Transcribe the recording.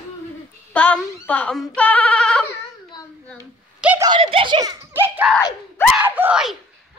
Bum, bum, bum. Get going to dishes! Get going! Bad boy!